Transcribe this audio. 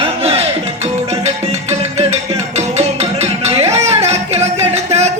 கூட கட்டி கிழங்கெடுக்க போவோம். ஏடா கிழங்கெடுத்த.